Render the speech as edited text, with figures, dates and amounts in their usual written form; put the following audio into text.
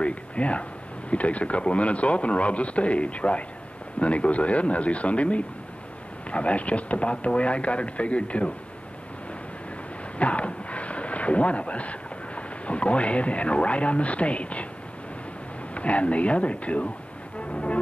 Creek. Yeah. He takes a couple of minutes off and robs a stage. Right. And then he goes ahead and has his Sunday meeting. Now, that's just about the way I got it figured, too. Now, one of us will go ahead and ride on the stage. And the other two.